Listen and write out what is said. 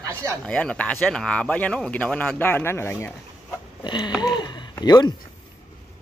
Ayan, mataas yan. Ang haba niya, no? Ginawa ng hagdanan. Wala niya. Ayun.